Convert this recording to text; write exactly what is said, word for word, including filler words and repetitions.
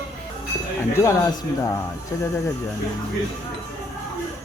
안주가 나왔습니다. 짜자자자잔.